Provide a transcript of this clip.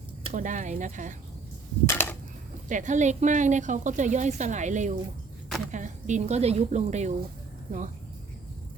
ก็ได้นะคะ แต่ถ้าเล็กมากเนี่ยเขาก็จะย่อยสลายเร็วนะคะ ดินก็จะยุบลงเร็วเนาะ